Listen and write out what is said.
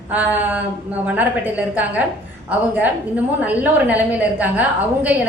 வண்ணாரப்பேட்டையில் இருக்காங்க. அவங்க இன்னமும் நல்ல ஒரு நிலைமையில இருக்காங்க. அவங்க.